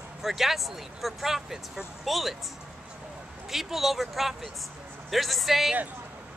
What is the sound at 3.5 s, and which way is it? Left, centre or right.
Speech, centre.